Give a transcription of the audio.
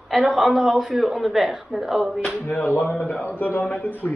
En nog anderhalf uur onderweg met al die... Ja, langer met de auto dan met het vliegtuig.